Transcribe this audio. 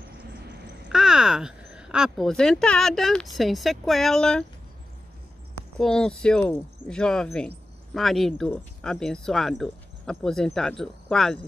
A aposentada, sem sequela, com seu jovem marido abençoado, aposentado quase.